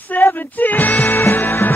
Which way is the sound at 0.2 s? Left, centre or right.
Left.